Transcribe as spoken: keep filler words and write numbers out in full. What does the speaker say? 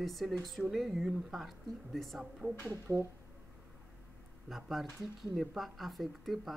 Sélectionner une partie de sa propre peau, la partie qui n'est pas affectée par.